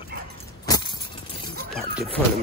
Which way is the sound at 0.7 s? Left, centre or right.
Centre.